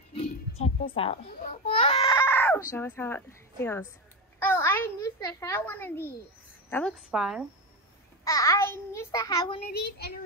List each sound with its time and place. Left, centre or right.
0.1 s babbling: centre
2.7 s a woman's voice: centre
8.2 s a sound: centre
9.7 s a child's voice: left